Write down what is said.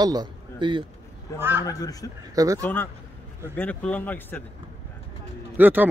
Allah. İyi. Ben adamla görüştüm. Evet. Sonra beni kullanmak istedi. Yok, tamam.